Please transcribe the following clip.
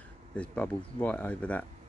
There's bubbles right over that.